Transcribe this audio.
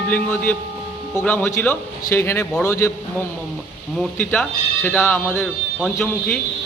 শিবলিঙ্গ দিয়ে প্রোগ্রাম হয়েছিল। সেইখানে বড় যে মূর্তিটা সেটা আমাদের পঞ্চমুখী।